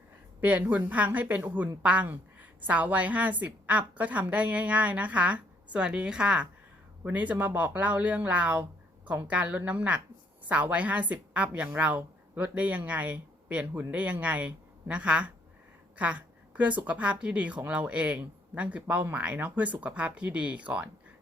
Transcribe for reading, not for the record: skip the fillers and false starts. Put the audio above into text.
เปลี่ยนหุ่นพังให้เป็นหุ่นปัง สาววัย 50 อัพก็ทำได้ง่าย ๆนะคะ สวัสดีค่ะ วันนี้จะมาบอกเล่าเรื่องราวของการลดน้ำหนักสาววัย 50 อัพอย่างเรา ลดได้ยังไง เปลี่ยนหุ่นได้ยังไงนะคะ ค่ะ เพื่อสุขภาพที่ดีของเราเอง นั่นคือเป้าหมายเนาะเพื่อสุขภาพที่ดีก่อน